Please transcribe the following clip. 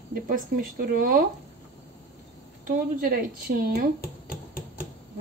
Depois que misturou tudo direitinho,